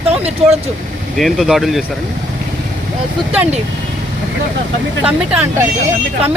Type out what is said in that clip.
మీరు చూడొచ్చు. దేంతో దాడులు చేశారండి? సుత్తండి, సమ్మిట అంటండి.